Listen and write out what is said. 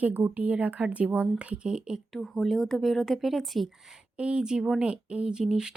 গুটিয়ে রাখার জীবন থেকে একটু হলেও তো বেরোতে পেরেছি। এই জীবনে এই জিনিসটা।